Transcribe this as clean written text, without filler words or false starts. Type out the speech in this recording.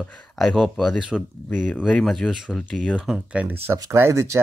I hope this would be very much useful to you. Kindly subscribe the channel.